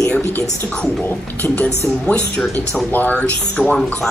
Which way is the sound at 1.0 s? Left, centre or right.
Left.